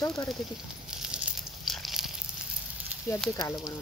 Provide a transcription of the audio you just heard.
तर त्यति। प्याज चाहिँ कालो बनाउनु।